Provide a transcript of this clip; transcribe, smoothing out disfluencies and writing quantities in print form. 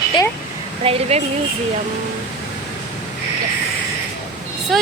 Railway museum. So.